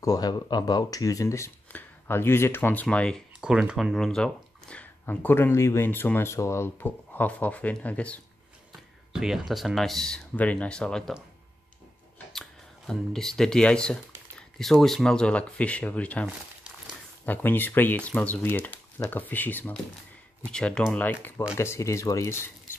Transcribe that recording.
Go about using this. I'll use it once my current one runs out. And currently we're in summer, so I'll put half half in, I guess. So yeah, that's a nice, very nice, I like that. And this is the deicer. This always smells of like fish every time. Like when you spray it, it smells weird, like a fishy smell, which I don't like, but I guess it is what it is. It's